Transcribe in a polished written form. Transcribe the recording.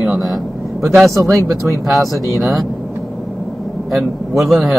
On that. But that's the link between Pasadena and Woodland.